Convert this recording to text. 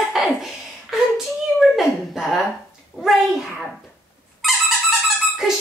And do you remember Rahab? Because